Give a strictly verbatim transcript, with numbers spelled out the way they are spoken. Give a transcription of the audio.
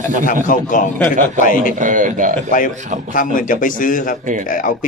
มาทำข้าวกล่องไป เออได้ ไปทำเหมือนจะไปซื้อครับ เออ แต่เอา